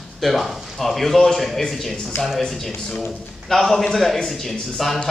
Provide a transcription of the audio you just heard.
对吧？好，比如说我选 x 减13，x 减15，那后面这个 x 减13，它。